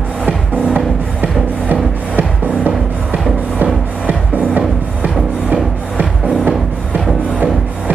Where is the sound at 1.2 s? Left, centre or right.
Right.